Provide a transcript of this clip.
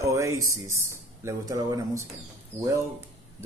Oasis le gusta la buena música. Well.